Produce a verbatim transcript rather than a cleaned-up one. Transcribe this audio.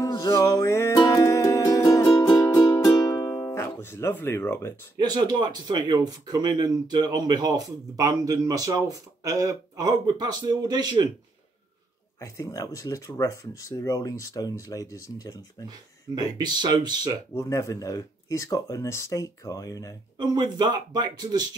Oh yeah. That was lovely, Robert. Yes, I'd like to thank you all for coming, and uh, on behalf of the band and myself, uh, I hope we pass the audition. I think that was a little reference to the Rolling Stones, ladies and gentlemen. Maybe so, sir. We'll never know. He's got an estate car, you know. And with that, back to the studio.